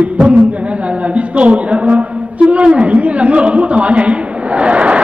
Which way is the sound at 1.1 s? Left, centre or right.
Right.